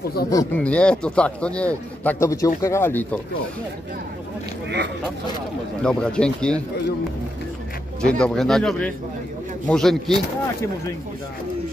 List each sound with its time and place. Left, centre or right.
0.3 s speech: centre
4.6 s speech: right
5.8 s speech: centre
8.0 s speech: centre